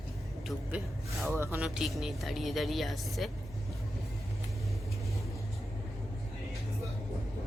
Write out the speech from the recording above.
ঢুকবে, তাও এখনও ঠিক নেই, দাঁড়িয়ে দাঁড়িয়ে আসছে।